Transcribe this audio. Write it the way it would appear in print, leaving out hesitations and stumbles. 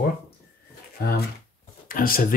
And so